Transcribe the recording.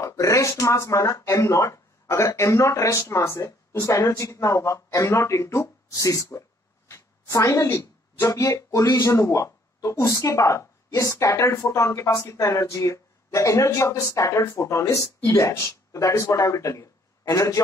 Rest mass माना m0, अगर m0 rest mass है तो उसका एनर्जी कितना होगा, m0 into c square. Finally जब ये कोलिजन हुआ तो उसके बाद ये स्कैटर्ड फोटॉन के पास कितना एनर्जी है, the energy of the scattered photon is E dash. तो that is what I have written here, energy.